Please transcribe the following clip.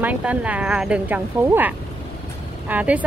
Mang tên là đường Trần Phú ạ. Tuy.